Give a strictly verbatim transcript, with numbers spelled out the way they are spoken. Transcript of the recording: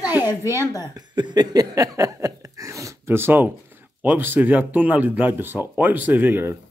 É venda. Pessoal, olha pra você ver a tonalidade, pessoal. Olha pra você ver, galera.